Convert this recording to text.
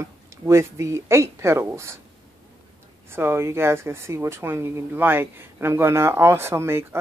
with the 8 petals. So you guys can see which one you can like. And I'm going to also make